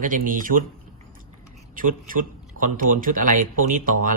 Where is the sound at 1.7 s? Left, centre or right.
Right.